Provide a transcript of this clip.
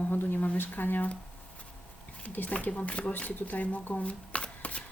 Samochodu, nie ma mieszkania. Jakieś takie wątpliwości tutaj mogą.